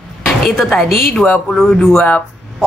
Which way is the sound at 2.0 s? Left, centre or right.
Left.